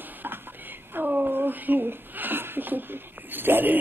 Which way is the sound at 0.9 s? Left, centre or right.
Right.